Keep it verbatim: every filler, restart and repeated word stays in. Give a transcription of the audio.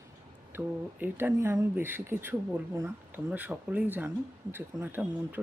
তো এটা নিয়ে আমি বেশি কিছু বলবো না, তোমরা সকলেই জানো যে কোনো একটা মন্ত্র।